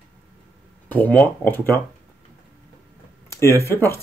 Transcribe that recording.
Pour moi, en tout cas. Et elle fait partie.